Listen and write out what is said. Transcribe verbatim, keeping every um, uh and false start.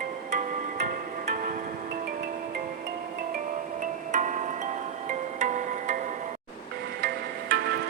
(no speech)